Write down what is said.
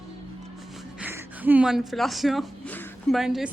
Manipülasyon. Bence.